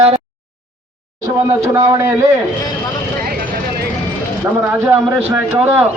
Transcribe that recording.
ಒಂದು ಚುನಾವಣೆಯಲ್ಲಿ ನಮ್ಮ ರಾಜ ಅಮರೇಶ್ ನಾಯ್ಕ ಅವರು.